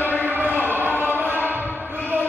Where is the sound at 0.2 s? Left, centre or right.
Right.